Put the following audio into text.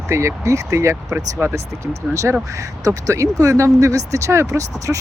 Як бігти, як працювати з таким тренажером. Тобто інколи нам не вистачає просто трошки.